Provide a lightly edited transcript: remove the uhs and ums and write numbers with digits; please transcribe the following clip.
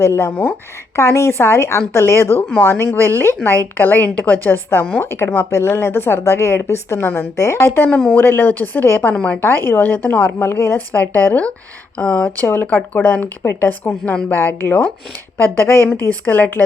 వెళ్ళాము. కానీ ఈసారి అంత లేదు, మార్నింగ్ వెళ్ళి నైట్ కల్లా ఇంటికి వచ్చేస్తాము. ఇక్కడ మా పిల్లల్ని ఏదో సరదాగా ఏడిపిస్తున్నాను అంతే. అయితే మేము ఊరు వెళ్ళేది వచ్చేసి రేపు అనమాట. ఈ రోజు అయితే నార్మల్గా ఇలా స్వెటర్ చెవులు కట్టుకోవడానికి పెట్టేసుకుంటున్నాను బ్యాగ్లో. పెద్దగా ఏమి తీసుకెళ్ళట్లేదు.